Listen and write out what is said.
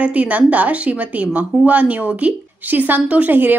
Nanda, Shrimati Mahua Niyogi, Shri Santhosh.